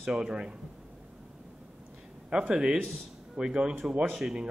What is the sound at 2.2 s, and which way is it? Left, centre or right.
Speech, centre.